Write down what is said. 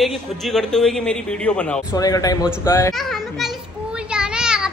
कि खुद करते हुए कि मेरी वीडियो बनाओ। सोने का टाइम हो चुका है। हमें कल स्कूल जाना है।